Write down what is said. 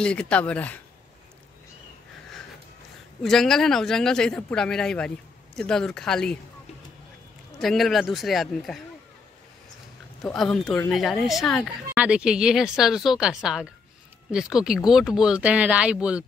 कितना बड़ा है वो जंगल है ना, वो जंगल से इधर पूरा मेरा ही बारी, जितना दूर खाली है, जंगल वाला दूसरे आदमी का। तो अब हम तोड़ने जा रहे हैं साग। हाँ देखिए, ये है सरसों का साग, जिसको कि गोट बोलते हैं, राई बोलते।